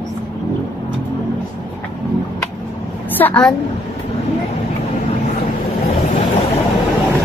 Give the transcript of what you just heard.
Saan?